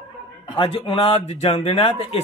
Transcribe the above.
अज्ज उ'नां जन्मदिन ऐ ते इस